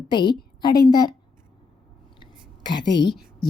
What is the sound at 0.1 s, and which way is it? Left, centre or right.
A woman's voice, centre.